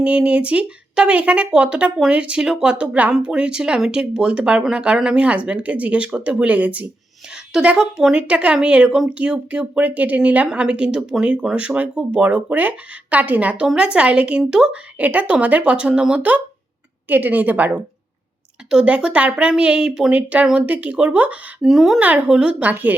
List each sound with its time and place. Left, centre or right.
0.0 s speech: right
7.3 s a woman's voice: centre; by 13.6 s right
13.7 s speech: right
14.9 s speech: right
17.1 s a woman's voice: right
18.7 s a woman's voice: centre
21.6 s a woman's voice: centre
22.0 s speech: right
22.3 s speech: centre
22.6 s a woman's voice: right